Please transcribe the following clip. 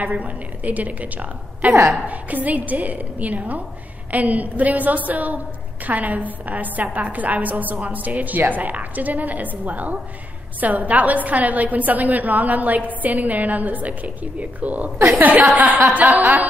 Everyone knew they did a good job. Yeah. Because they did, you know? But it was also kind of a step back because I was also on stage because I acted in it as well. So that was kind of like when something went wrong, I'm like standing there and I'm just like, okay, keep your cool. Like, don't.